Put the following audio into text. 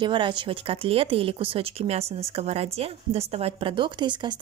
Переворачивать котлеты или кусочки мяса на сковороде, доставать продукты из кастрюли.